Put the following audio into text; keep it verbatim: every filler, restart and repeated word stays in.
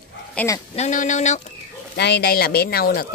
Đây nè, no no no no. Đây đây là bé nâu nè.